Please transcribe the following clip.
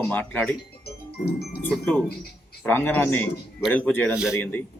మాట్లాడి చుట్టూ ప్రాంగణాన్ని వెడల్పు చేయడం జరిగింది.